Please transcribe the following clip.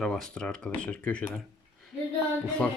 Bastıra arkadaşlar köşeden. Ufak.